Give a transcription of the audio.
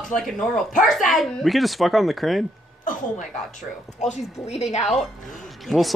Like a normal person. We could just fuck on the crane. Oh my god, true. While she's bleeding out. We'll.